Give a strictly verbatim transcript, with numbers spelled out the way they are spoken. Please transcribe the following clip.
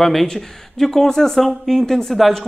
De concessão e intensidade.